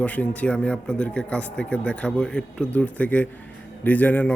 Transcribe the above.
10 ইঞ্চি। আমি আপনাদেরকে কাছ থেকে দেখাবো, একটু দূর থেকে ডিজাইনের।